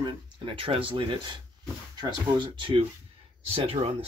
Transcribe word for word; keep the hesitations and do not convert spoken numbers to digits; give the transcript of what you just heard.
And I translate it, transpose it to center on the